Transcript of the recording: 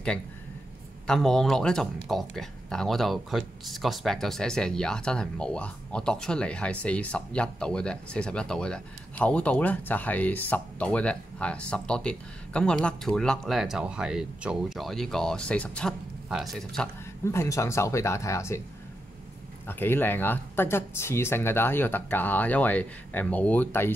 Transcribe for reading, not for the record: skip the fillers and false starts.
徑。但望落咧就唔覺嘅，但係我就佢個 spec 就寫42啊，真係冇啊！我度出嚟係41度嘅啫，41度嘅啫。厚度咧就係10度嘅啫，係10多啲。咁個 lug to lug 咧就係做咗呢個47，係啦，47。咁拼上手俾大家睇下先。嗱，幾靚啊！得一次性嘅咋呢個特價啊，因為冇第二。